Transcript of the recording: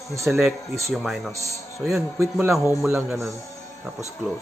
Yung select is yung minus. So yun, quit mo lang, home mo lang, ganun. Tapos close.